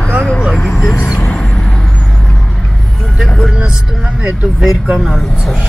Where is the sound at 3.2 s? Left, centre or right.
Centre.